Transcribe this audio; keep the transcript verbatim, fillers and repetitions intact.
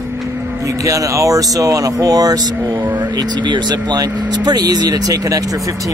You got an hour or so on a horse or A T V or zip line. It's pretty easy to take an extra fifteen